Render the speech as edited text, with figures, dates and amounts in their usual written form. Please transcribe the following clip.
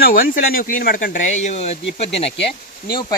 ಒಂದ್ಸಲ ನೀವು ಕ್ಲೀನ್ ಮಾಡ್ಕೊಂಡ್ರೆ 20 ದಿನಕ್ಕೆ ನೀವು.